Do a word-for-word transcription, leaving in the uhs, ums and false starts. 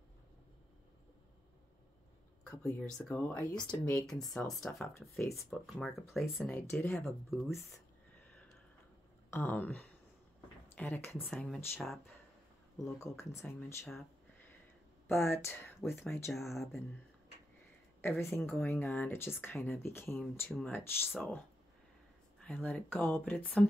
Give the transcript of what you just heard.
A couple years ago, I used to make and sell stuff off of Facebook Marketplace, and I did have a booth um, at a consignment shop, local consignment shop. But with my job and everything going on, it just kind of became too much, so I let it go. But it's something.